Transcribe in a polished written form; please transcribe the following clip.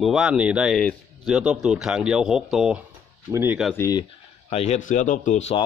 มื้อวานนี่ได้เสือตบตูดข้างเดียวหกโต มื้อนี้ก็สิให้เฮ็ดเสือตบตูดสอง